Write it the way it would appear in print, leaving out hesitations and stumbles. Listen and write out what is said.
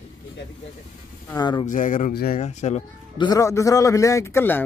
हाँ रुक जाएगा, रुक जाएगा। चलो दूसरा वाला भी ले आए कि कल लाए?